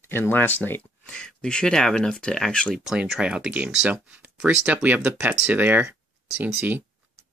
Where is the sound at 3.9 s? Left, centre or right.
Right.